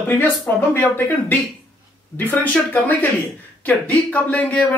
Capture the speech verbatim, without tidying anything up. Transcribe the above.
Previous problem we have taken d differentiate करने के लिए कि d कब लेंगे?